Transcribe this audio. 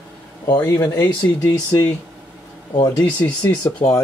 or even AC-DC or DCC supply.